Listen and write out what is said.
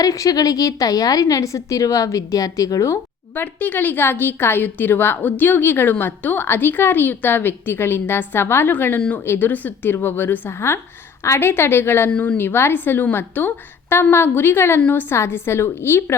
ಪರೀಕ್ಷೆಗಳಿಗೆ ತಯಾರಿ ನಡೆಸುತ್ತಿರುವ ವಿದ್ಯಾರ್ಥಿಗಳು, ಬಡ್ತಿಗಳಿಗಾಗಿ ಕಾಯುತ್ತಿರುವ ಉದ್ಯೋಗಿಗಳು ಮತ್ತು ಅಧಿಕಾರಯುತ ವ್ಯಕ್ತಿಗಳಿಂದ ಸವಾಲುಗಳನ್ನು ಎದುರಿಸುತ್ತಿರುವವರು ಸಹ ಅಡೆತಡೆಗಳನ್ನು ನಿವಾರಿಸಲು ಮತ್ತು ತಮ್ಮ ಗುರಿಗಳನ್ನು ಸಾಧಿಸಲು ಈ.